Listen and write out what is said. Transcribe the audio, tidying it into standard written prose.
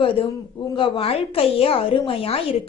உங்க வாழ்க்கையே அருமையா இருக்கு.